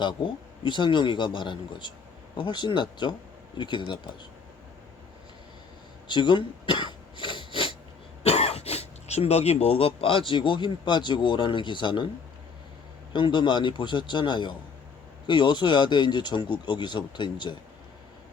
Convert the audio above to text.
라고 유상영이가 말하는 거죠. 훨씬 낫죠? 이렇게 대답하죠. 지금 친박이 뭐가 빠지고 힘 빠지고라는 기사는 형도 많이 보셨잖아요. 그 여소야대 이제 전국 여기서부터 이제.